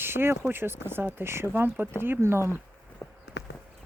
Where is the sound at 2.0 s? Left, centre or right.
Right.